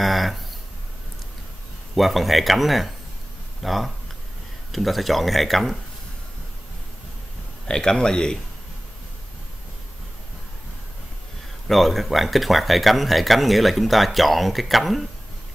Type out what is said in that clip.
Qua phần hệ cánh ha. Đó, chúng ta sẽ chọn cái hệ cánh. Hệ cánh là gì? Rồi các bạn kích hoạt hệ cánh. Hệ cánh nghĩa là chúng ta chọn cái cánh.